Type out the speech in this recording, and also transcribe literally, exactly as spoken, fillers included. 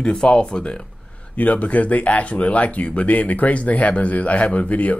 To fall for them, you know, because they actually like you. But then the crazy thing happens is I have a video.